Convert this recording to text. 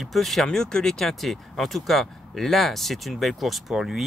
Il peut faire mieux que les quintés. En tout cas, là, c'est une belle course pour lui.